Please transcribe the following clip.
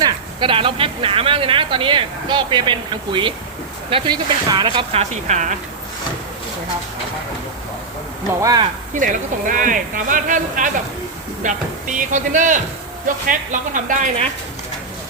น่ะกระดาษเราแพ็คหนามากเลยนะ ตอนนี้ก็เปลี่ยนเป็นถังปุ๋ย และตัวนี้ก็เป็นขานะครับ ขาสี่ขา นะครับ บอกว่าที่ไหนเราก็ส่งได้ถามว่าถ้าลูกค้าแบบตีคอนเทนเนอร์ยกแพ็คเราก็ทำได้นะ